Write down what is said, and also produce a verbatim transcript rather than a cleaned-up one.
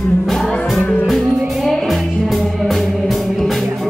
You must be aging.